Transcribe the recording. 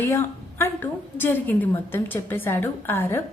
అంటూ జరిగింది మొత్తం చెప్పేశాడు ఆరవ్.